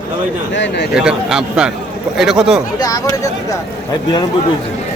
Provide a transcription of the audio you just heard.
এটা আপনার? এটা কত? ভাই, 92 বলছি।